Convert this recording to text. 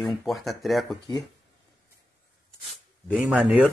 Um porta-treco aqui, bem maneiro.